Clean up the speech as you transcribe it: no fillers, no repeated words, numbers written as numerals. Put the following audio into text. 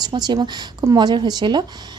মচমচে এবং খুব মজার হয়েছিল।